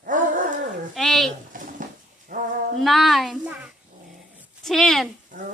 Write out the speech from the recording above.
8, 9, 10.